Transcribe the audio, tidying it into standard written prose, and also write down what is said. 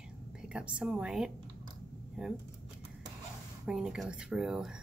Pick up some white. Okay. We're going to go through.